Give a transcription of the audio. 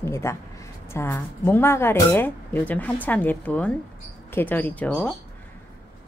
자, 목마가래 요즘 한참 예쁜 계절이죠.